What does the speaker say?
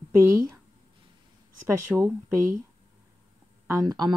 B, special B, and I'm